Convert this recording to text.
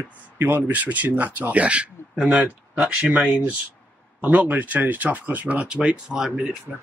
You want to be switching that off. Yes. And then that's your mains. I'm not going to turn it off because we'll have to wait 5 minutes for